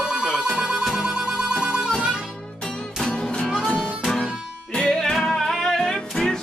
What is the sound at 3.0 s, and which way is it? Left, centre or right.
Music, centre.